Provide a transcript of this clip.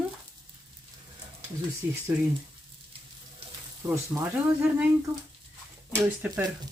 З усіх сторін просмажилось гарненько. І ось тепер.